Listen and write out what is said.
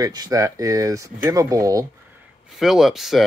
That is dimmable. Philips.